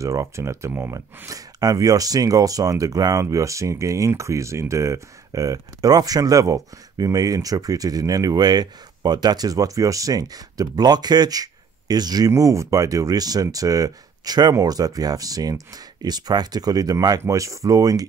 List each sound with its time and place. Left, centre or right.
0.0 s speech: right
0.9 s speech: right
12.3 s speech: right